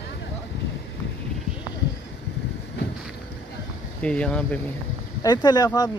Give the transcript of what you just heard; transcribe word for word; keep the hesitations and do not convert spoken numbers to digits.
ये यहाँ पे भी है। इत्थे लिया।